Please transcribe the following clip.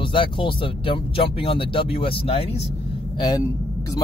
Was that close to jumping on the WS90s, and because my